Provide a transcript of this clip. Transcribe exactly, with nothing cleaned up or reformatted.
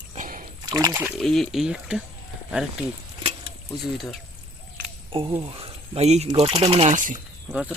কই মাছ এই এই একটা আর একটা ওই যে ওই ধর। ও ভাই, এই গর্তটা মানে আছে। গর্ত।